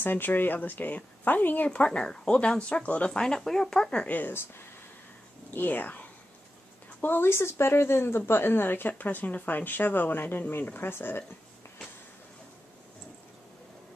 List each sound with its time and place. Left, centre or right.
0.0 s speech: left
1.9 s speech: centre
3.2 s speech: centre
4.3 s speech: left
5.5 s speech: left
7.2 s speech: left